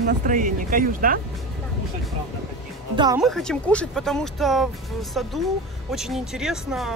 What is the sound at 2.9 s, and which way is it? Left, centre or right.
Speech, centre.